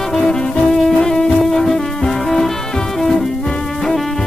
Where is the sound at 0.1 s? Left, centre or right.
Centre.